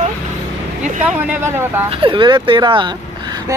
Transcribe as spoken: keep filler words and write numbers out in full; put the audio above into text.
किसका फोन है पहले बता। मेरे तेरा।